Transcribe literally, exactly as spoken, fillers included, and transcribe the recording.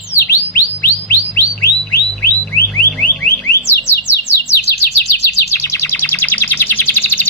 (no speech)